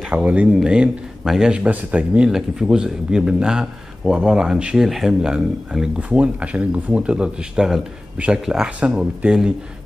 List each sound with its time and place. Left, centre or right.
0.1 s speech: centre
1.5 s speech: centre